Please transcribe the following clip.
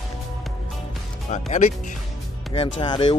Bản SX Gentra DU.